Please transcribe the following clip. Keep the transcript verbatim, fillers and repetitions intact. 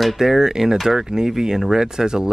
Right there in a dark navy and red, size eleven.